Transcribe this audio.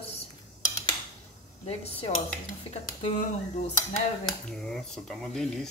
Deliciosas. Não fica tão doce, né, Vê? Nossa, tá uma delícia.